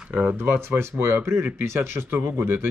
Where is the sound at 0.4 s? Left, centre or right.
Right.